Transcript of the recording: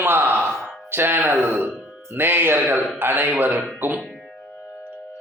Channel நேயர்கள் அனைவருக்கும்.